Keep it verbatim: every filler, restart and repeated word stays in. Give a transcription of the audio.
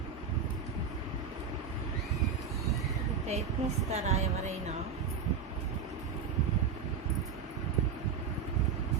ఇది ప్రయత్నిస్తారా ఎవరైనా?